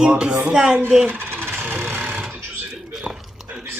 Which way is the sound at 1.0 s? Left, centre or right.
Right.